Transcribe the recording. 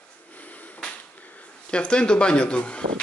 Και αυτό είναι το μπάνιο του.